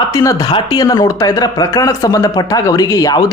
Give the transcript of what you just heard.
ಮಾತಿನ ಧಾಟಿಯನ್ನ ನೋಡ್ತಾ ಇದ್ರೆ ಪ್ರಕರಣಕ್ಕೆ ಸಂಬಂಧಪಟ್ಟಾಗ ಅವರಿಗೆ ಯಾವುದೇ